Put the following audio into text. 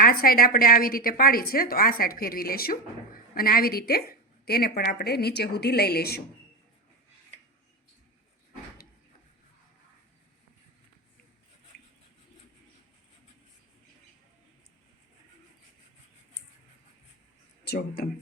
આ સાઈડ આપણે આવી રીતે પાડી છે તો આ સાઈડ ફેરવી લઈશું અને આવી રીતે તેને પણ આપણે નીચે સુધી લઈ લઈશું. જો તમે.